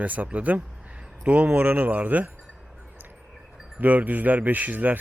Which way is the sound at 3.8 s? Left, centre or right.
Right.